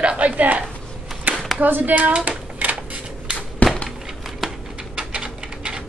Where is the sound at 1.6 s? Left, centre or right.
Right.